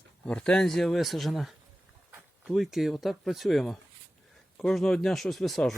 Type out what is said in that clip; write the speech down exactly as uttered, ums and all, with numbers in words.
Гортензія висаджена. Туйки, і отак працюємо. Кожного дня щось висаджуємо.